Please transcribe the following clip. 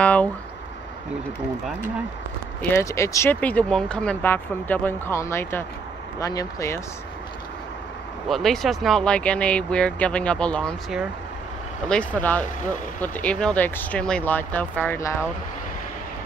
No. Things are going back now. Yeah, it should be the one coming back from Dublin Connolly to Lanyon Place. Well, at least there's not like any weird giving up alarms here. At least for that, but even though they're extremely loud though, very loud.